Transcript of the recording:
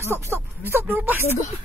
Stop, stop, stop dulu, Pak. Stop.